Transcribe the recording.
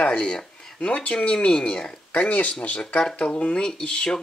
Далее. Но, тем не менее, конечно же, карта Луны еще